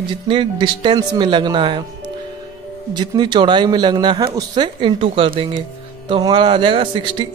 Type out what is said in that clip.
जितनी डिस्टेंस में लगना है, जितनी चौड़ाई में लगना है, उससे इंटू कर देंगे तो हमारा आ जाएगा 60।